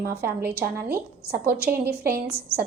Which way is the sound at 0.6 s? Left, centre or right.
Right.